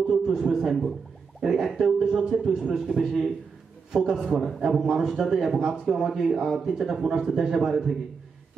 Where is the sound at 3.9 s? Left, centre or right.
Centre.